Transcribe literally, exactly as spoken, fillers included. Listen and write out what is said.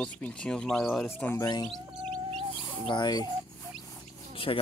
Os pintinhos maiores também vai chegar.